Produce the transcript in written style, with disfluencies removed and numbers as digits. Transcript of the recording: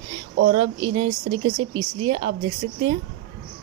और अब इन्हें इस तरीके से पीस लिया, आप देख सकते हैं।